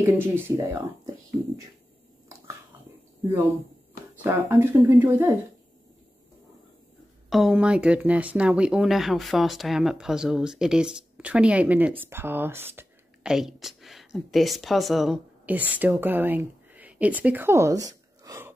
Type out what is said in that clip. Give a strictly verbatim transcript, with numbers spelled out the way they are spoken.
And juicy they are. They're huge. Yum. So I'm just going to enjoy those. Oh my goodness. Now we all know how fast I am at puzzles. It is twenty-eight minutes past eight and this puzzle is still going. It's because